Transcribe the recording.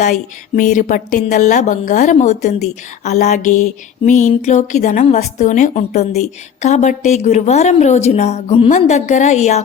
మీరు పట్టిందల్లా బంగారం అవుతుంది. అలాగే మీ ఇంట్లోకి ధనం వస్తూనే ఉంటుంది. కాబట్టి గురువారం రోజున గుమ్మం దగ్గర ఈ